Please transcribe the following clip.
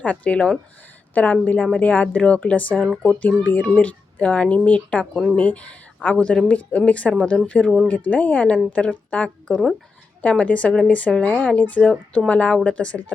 रात्री लावून. तर आंबिलामध्ये अद्रक, लसण, कोथिंबीर, आणि मीठ टाकून मी अगोदर मिक्सरमधून फिरवून घेतलं. यानंतर ताक करून त्यामध्ये सगळं मिसळलं आहे. आणि जर तुम्हाला आवडत असेल तर.